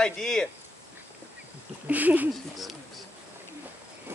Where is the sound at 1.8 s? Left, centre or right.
Right.